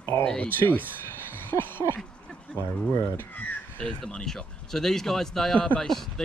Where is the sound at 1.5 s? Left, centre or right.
Left.